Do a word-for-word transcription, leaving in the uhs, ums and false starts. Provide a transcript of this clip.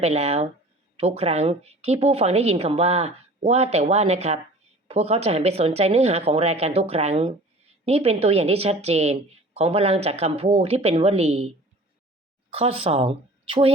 ไปแล้ว ทุกครั้งที่ผู้ฟังได้ยินคำว่า ว่าแต่ว่านะครับ พวกเขาจะหันไปสนใจเนื้อหาของรายการทุกครั้ง นี่เป็นตัวอย่างที่ชัดเจนของพลังจากคำพูดที่เป็นวลี ข้อ สอง ช่วย